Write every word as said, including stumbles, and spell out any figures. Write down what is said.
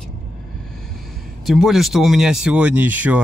Тем более, что у меня сегодня еще.